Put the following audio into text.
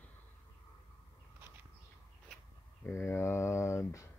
And